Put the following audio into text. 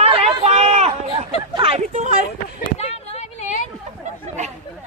แรงกว่า ถ่ายพี่ตัว ด้านเลยพี่ลิน